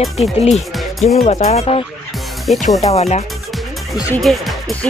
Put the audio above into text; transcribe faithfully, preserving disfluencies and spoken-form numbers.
तितली जो मैं बता रहा था, ये छोटा वाला, इसी के इसी।